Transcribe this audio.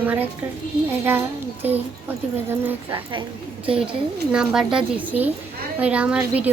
আমার একটা এটা যেই প্রতিবেদনে যে নাম্বারটা দিছি ওইটা আমার ভিডিও।